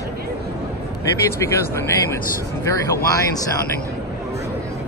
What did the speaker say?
Maybe it's because of the name, it's very Hawaiian sounding.